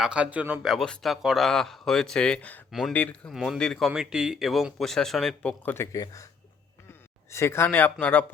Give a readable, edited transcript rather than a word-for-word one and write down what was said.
রাখার জন্য ব্যবস্থা করা হয়েছে মন্দির কমিটি এবং প্রশাসনের পক্ষ থেকে। সেখানে আপনারা।